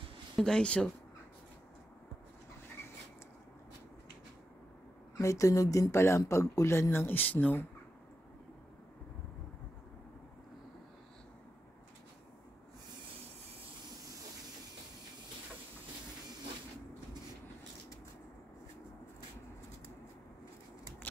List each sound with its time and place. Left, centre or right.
0.4 s speech: centre
5.2 s speech: left